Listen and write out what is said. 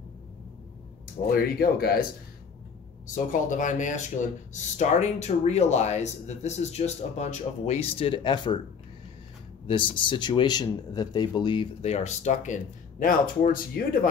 Well, there you go, guys. So-called divine masculine starting to realize that this is just a bunch of wasted effort, this situation that they believe they are stuck in. Now, towards you, divine